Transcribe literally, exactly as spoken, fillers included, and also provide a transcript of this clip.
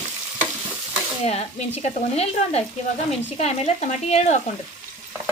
ಮೆಣ್ಸಿನ್ಕಾಯಿ ತೊಗೊಂಡಿನಲ್ರಿ ಒಂದು. ಇವಾಗ ಮೆಣ್ಸಿನ್ಕಾಯಿ ಆಮೇಲೆ ಟಮಾಟಿ ಎರಡು ಹಾಕೊಂಡ್ರಿ.